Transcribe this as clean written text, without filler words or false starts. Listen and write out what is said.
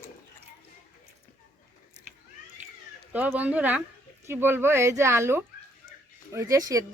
তো বন্ধুরা কি বলবো, এই যে আলু, এই যে সেদ্ধ।